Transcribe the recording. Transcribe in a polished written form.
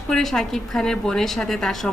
করে শাকিব খানের বোনের সাথে তার।